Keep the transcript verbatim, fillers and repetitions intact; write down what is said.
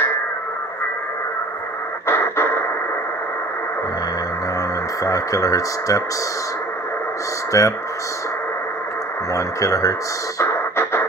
And now I'm in five kilohertz steps, steps, one kilohertz.